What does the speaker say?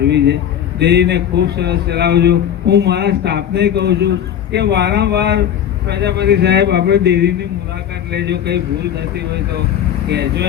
છે. ડેરીને ખૂબ સરસ ચલાવજો. હું મારા સ્ટાફને કહું છું કે વારંવાર પ્રજાપતિ સાહેબ, આપણે ડેરીની મુલાકાત લેજો, કંઈ ભૂલ થતી હોય તો કહેજો.